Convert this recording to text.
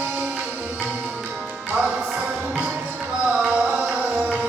ہر سنگت پاوے۔